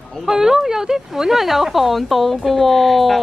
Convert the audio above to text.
係咯，有啲款係有防盜嘅喎。